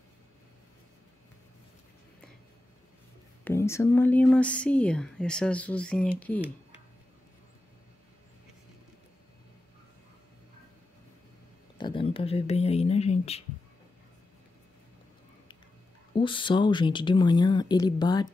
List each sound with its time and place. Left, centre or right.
3.4 s speech: centre
11.8 s speech: centre
16.2 s speech: centre